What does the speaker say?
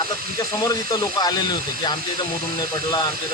आता तुमच्या समोरच इथं लोक आलेले होते की आमच्या इथं मुरुम नाही पडला, आमच्या इथं.